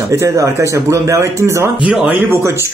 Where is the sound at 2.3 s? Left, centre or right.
Right.